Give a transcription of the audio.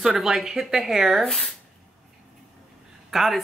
Sort of like hit the hair. God, it